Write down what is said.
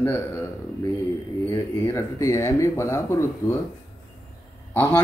මේ ඒ රටට යෑමේ බලාපොරොත්තුව. අහන්න.